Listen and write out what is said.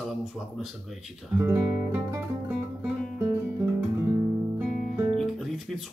სალამურს ვაკუნესან გაიჩითა. იქ რითმით.